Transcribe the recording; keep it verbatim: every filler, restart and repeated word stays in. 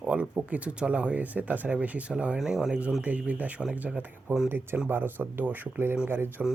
অল্প কিছু চলা হয়েছে, তাছাড়া বেশি চলা হয় নাই। অনেকজন দেশ বিদেশ অনেক জায়গা থেকে ফোন দিচ্ছেন বারো চোদ্দো অশোক লেল্যান্ড গাড়ির জন্য।